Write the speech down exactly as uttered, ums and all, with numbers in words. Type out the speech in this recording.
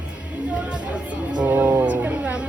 Oh.